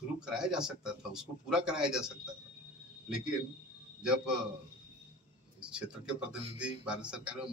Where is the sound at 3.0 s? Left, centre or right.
Centre.